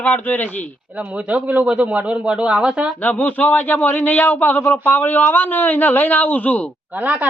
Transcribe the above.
વાટ જોઈ રહી. એટલે હું જોઉં કે પેલું બધું મોઢું ને બોઢું આવે છે. ના, હું 100 વાગ્યા મોરી નહીં આવું, પાછો પેલો પાવડીઓ આવે ને એને લઈને આવું છું. કલાકાર.